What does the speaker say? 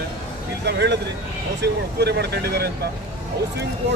ಇಲ್ಲಿ ತಾವು ಹೇಳಿದ್ರಿ ಹೌಸಿಂಗ್ ಬೋರ್ಡ್ ಒತ್ತುವರಿ ಮಾಡ್ಕೊಂಡಿದ್ದಾರೆ ಅಂತ. Housing board.